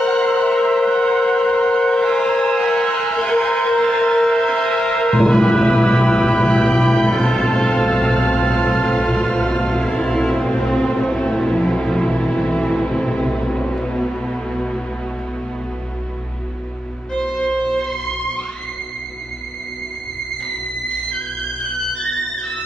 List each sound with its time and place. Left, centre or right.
0.4 s music: centre
1.9 s shofar: centre
2.8 s a sound: centre
3.5 s music: centre
17.1 s music: centre